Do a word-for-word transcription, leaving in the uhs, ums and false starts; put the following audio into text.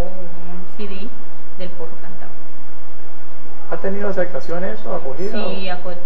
Un C D del Porro Cantado. ¿Ha tenido aceptación eso, acogida? Sí,